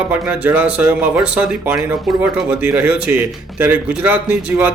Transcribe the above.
ભાગના જળાશયોમાં વરસાદી પાણીનો પુરવઠો વધી રહ્યો છે, ત્યારે ગુજરાતની જીવા.